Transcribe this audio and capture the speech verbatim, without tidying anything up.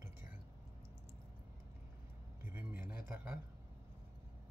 이렇게 비빔면에다가.